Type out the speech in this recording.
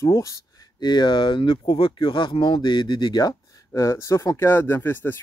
Source et ne provoque que rarement des dégâts, sauf en cas d'infestation.